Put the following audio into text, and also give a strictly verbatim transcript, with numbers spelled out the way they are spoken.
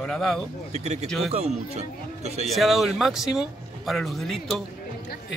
Habrá dado. ¿Usted cree que es Yo, poca o mucho? Entonces se ha dado el máximo para los delitos.